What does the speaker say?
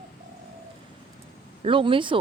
ลูกมิสุ